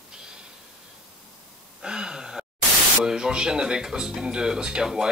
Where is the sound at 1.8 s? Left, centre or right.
Centre.